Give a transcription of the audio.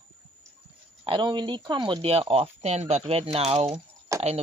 I don't really come out there often, but right now I know.